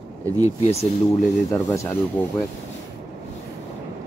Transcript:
هذه البياسه الأولى اللي ضربات على البوبيط.